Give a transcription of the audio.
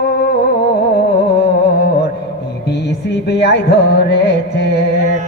ED CBI ধরেছে।